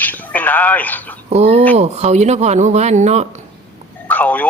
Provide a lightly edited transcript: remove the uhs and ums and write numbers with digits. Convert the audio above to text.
เป็นไง โอ้ เข้าอยู่เนาะพ่อเมื่อวานเนาะ เข้าอยู